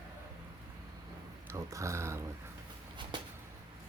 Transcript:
เข้าท่าเลย